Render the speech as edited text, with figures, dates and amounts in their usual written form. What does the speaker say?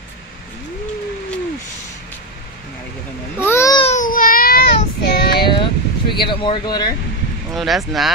Whoosh. Gotta give him a Ooh, wow. Tail. Should we give it more glitter? Oh, that's nice.